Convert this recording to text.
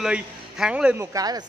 Ly thắng lên một cái là.